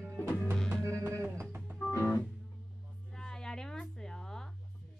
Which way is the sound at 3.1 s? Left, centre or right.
Centre.